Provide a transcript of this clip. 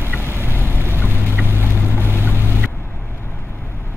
(no speech)